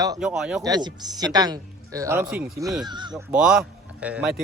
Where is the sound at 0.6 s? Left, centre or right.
Centre.